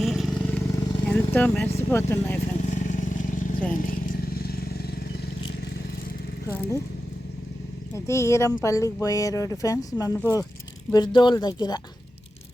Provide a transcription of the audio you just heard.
ఎంతో మెరిసిపోతున్నాయి ఫ్రెండ్స్. చూడండి చూడండి, ఇది ఈరంపల్లికి పోయే రోడ్డు ఫ్రెండ్స్, మనకు బిర్దోల్ దగ్గర.